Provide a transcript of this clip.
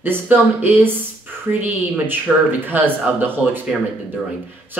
This film is pretty mature because of the whole experiment they're doing. So